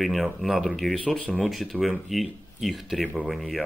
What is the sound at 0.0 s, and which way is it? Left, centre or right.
Speech, centre.